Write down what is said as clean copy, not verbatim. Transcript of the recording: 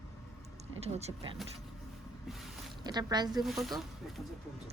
এটা হচ্ছে প্যান্ট। এটা প্রাইস দেবো কত? 1050।